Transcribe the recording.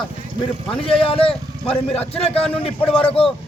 మీరు పని చేయాలి. మరి మీరు వచ్చిన కాడ నుండి ఇప్పటి వరకు.